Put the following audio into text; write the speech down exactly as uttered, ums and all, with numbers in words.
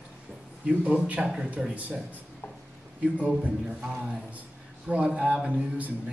You, oh, chapter thirty-six. You open your eyes, broad avenues and